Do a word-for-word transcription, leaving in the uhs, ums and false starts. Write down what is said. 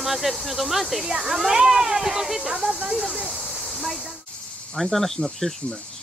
Μαζέψουμε ντομάτες. Σηκωθείτε. Αν ήταν να συνοψίσουμε.